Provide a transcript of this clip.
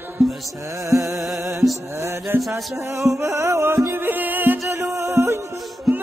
በሰንሰለት አስረው በወህኒ ቢጥሉኝ።